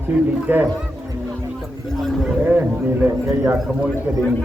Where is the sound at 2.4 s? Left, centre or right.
Right.